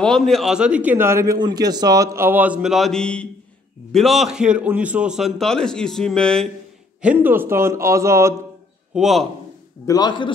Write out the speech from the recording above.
अवाम ने आज़ादी के नारे में उनके साथ आवाज़ मिला दी। बिलाखिर 1947 ईस्वी में हिंदुस्तान आज़ाद हुआ। बिलाखिर।